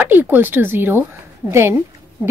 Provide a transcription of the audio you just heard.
Equals to 0, then